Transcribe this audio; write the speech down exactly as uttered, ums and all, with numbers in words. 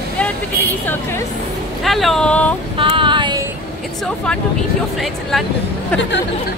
We are at Piccadilly Circus. Hello. Hi. It's so fun to meet your friends in London.